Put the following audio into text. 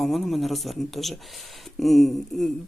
Воно в мене розвернуто вже.